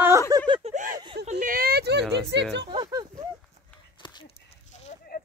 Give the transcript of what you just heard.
خليت ولدي نسيتو.